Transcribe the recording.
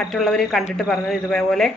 മറ്റുള്ളവർ കണ്ടിട്ട് പറഞ്ഞത് ഇതുപോലെ.